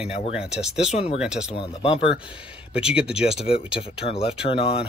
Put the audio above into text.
Now we're going to test this one. We're going to test the one on the bumper, but you get the gist of it. We turn the left turn on.